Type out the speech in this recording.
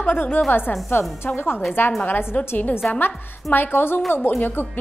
Đã được đưa vào sản phẩm trong cái khoảng thời gian mà Galaxy Note 9 được ra mắt. Máy có dung lượng bộ nhớ cực.